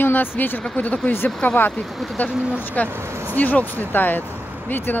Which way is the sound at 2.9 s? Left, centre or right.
Right.